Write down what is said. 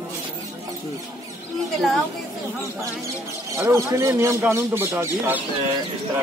तुम दिलाओगे तो हम पाएंगे। अरे उसके लिए नियम कानून तो बता दिए। इस तरह।